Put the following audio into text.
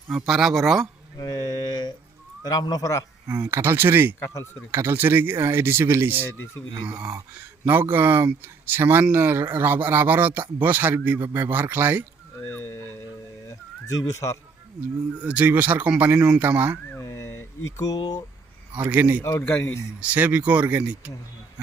Para boro? Ramnapara. Kathalchuri. Kathalchuri. Kathalchuri ADC village. ADC village. Nok seman rubber bo sar bebohar khlai? Joibo sar. Joibo sar company ni mung tama? Eco Organic. Organic. Save Eco Organic.